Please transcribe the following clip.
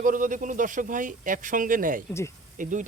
গরু যদি কোনো দর্শক ভাই একসঙ্গে নেয়, জি। এই দুইটা।